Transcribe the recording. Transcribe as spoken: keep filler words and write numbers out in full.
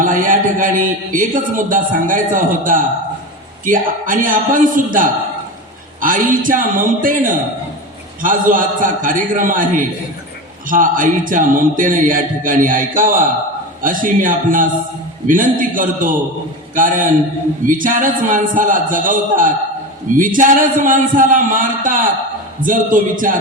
मला या ठिकाणी एकच मुद्दा सांगायचा होता की आणि आपण सुद्धा आईच्या ममतेनं हा जो आजचा कार्यक्रम आहे, हा आईच्या ममतेनं या ठिकाणी ऐकावा अशी मी आपणास विनंती करतो. कारण विचारच माणसाला जगवतात, विचारच माणसाला मारतात. जर तो विचार.